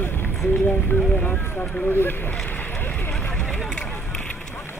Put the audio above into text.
Зырянди Рапса Пуровича.